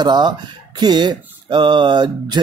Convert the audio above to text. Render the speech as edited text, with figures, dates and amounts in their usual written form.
Che.